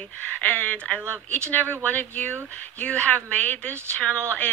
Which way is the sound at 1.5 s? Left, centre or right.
Left.